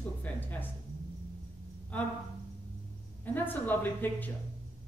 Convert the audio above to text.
Look fantastic. And that's a lovely picture.